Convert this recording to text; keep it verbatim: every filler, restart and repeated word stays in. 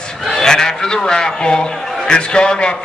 And after the raffle is car.